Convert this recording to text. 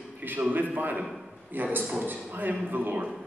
He shall live by them. Я Господь. I am the Lord.